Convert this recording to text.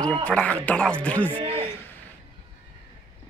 फटाक धड़ास धड़ास।